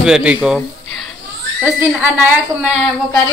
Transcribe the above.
बेटी को। उस दिन अनाया को मैं वो कर।